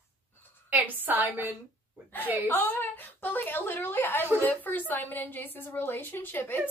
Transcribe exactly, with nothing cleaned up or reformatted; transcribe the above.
And Simon with Jace. Oh, but like literally, I live for Simon and Jace's relationship. It's